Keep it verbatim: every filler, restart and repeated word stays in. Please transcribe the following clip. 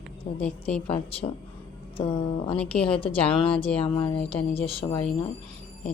তো দেখতেই পারছো। তো অনেকেই হয়তো জানো না যে আমার এটা নিজস্ব বাড়ি নয়।